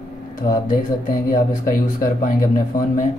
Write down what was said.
तो आप देख सकते हैं कि आप इसका यूज़ कर पाएंगे अपने फ़ोन में।